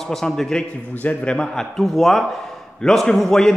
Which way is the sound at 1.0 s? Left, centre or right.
Centre.